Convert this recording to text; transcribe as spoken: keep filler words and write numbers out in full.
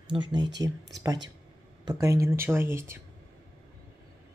Нужно идти спать, пока я не начала есть.